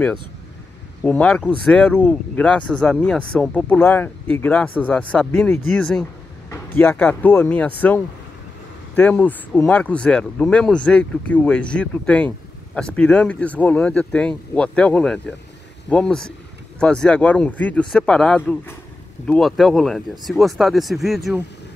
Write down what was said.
Mesmo. O Marco Zero, graças à minha ação popular e graças a Sabine Giesen, que acatou a minha ação, temos o Marco Zero. Do mesmo jeito que o Egito tem as pirâmides, Rolândia tem o Hotel Rolândia. Vamos fazer agora um vídeo separado do Hotel Rolândia. Se gostar desse vídeo,